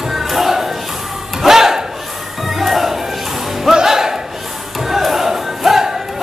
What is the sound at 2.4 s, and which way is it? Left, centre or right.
Music, centre.